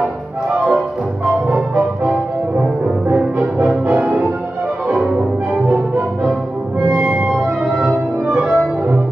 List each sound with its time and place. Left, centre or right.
3.1 s music: right
4.9 s music: centre
6.9 s music: right
7.8 s music: right